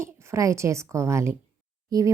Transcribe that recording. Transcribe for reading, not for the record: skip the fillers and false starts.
Fry చేసుకోవాలి. ఇవి.